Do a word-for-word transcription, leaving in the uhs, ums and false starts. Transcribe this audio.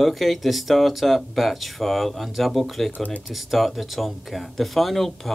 Locate the startup batch file and double click on it to start the Tomcat. The final part.